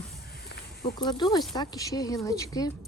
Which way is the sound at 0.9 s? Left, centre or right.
Centre.